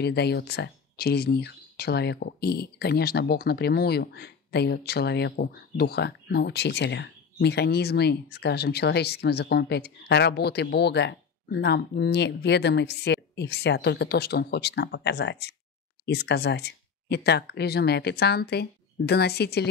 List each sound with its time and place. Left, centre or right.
0.0 s speech: left